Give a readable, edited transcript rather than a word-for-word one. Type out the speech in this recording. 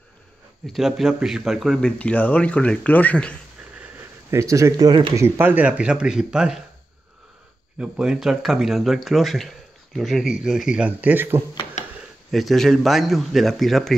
Esta es la pieza principal con el ventilador y con el closet. Este es el closet principal de la pieza principal. Se puede entrar caminando al closet. Closet gigantesco. Este es el baño de la pieza principal.